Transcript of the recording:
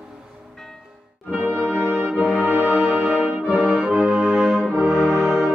(no speech)